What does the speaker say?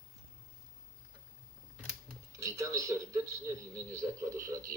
Witamy serdecznie w imieniu Zakładów Radio.